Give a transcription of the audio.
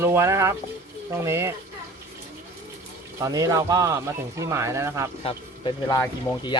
รัวนะครับ ตรงนี้ ตอนนี้เราก็มาถึงที่หมายแล้วนะครับ ครับ เป็นเวลากี่โมงกี่ย